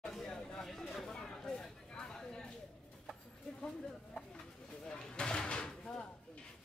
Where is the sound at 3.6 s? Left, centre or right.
Centre.